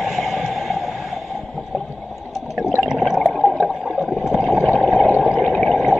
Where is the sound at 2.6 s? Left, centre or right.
Centre.